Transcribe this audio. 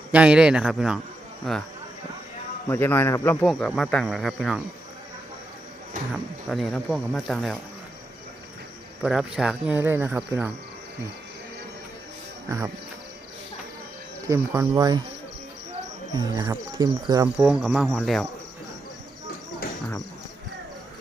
ใหญ่เลยนะครับ พี่น้อง เออ เมื่อจะน้อยนะครับลำโพงก็มาตั้งแล้วครับ พี่น้อง นะครับ ตอนนี้ลำโพงก็มาตั้งแล้ว ประดับฉากใหญ่เลยนะครับ พี่น้องนี่ นะครับ ทีมคอนวอย นี่นะครับทีมคือลำโพงก็มาหอนแล้ว นะครับ